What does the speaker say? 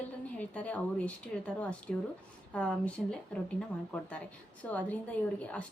ಹೇಳ್ತಾರೆ, ಅವ್ರು ಎಷ್ಟು ಹೇಳ್ತಾರೋ ಅಷ್ಟು ಇವರು ಮಿಷನ್ಲೆ ರೊಟ್ಟಿನ ಮಾಡಿಕೊಡ್ತಾರೆ. ಸೊ ಅದರಿಂದ ಇವರಿಗೆ ಅಷ್ಟು.